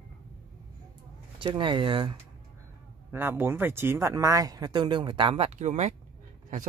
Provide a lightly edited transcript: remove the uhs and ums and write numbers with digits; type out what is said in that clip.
Chiếc này là 4,9 vạn mai, nó tương đương với 8 vạn km. Sản xuất.